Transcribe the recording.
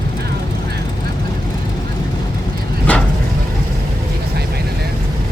ก็ใส่ไปนั่นแหละ